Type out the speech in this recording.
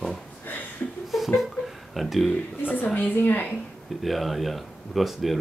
Until This is amazing, right? Yeah, because they.